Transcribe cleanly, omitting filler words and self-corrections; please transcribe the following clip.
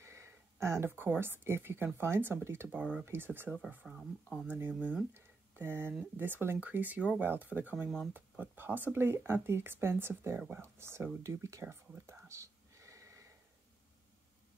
And of course, if you can find somebody to borrow a piece of silver from on the new moon, then this will increase your wealth for the coming month, but possibly at the expense of their wealth. So do be careful with that.